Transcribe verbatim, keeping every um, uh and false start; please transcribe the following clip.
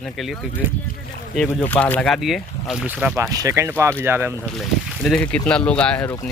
के लिए, क्योंकि एक जो पा लगा दिए और दूसरा पा सेकंड पा भी जा रहे हैं हम धर ले। ये देखिए कितना लोग आए हैं रोपने।